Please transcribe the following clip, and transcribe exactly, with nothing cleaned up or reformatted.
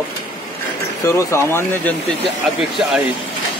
सर्वसामान्य जनतेची अपेक्षा आहे.